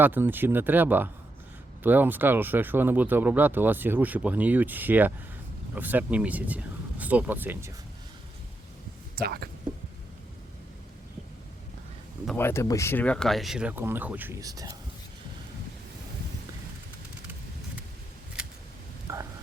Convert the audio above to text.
Нічим не треба, то я вам скажу, що якщо ви не будете обробляти, у вас ці груші погніють ще в серпні місяці. 100%. Так. Давайте без черв'яка, я черв'яком не хочу їсти.